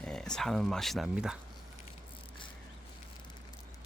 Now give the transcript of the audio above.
사는 맛이 납니다.